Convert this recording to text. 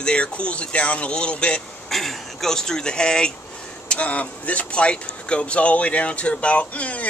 There, cools it down a little bit, goes through the hay. This pipe goes all the way down to about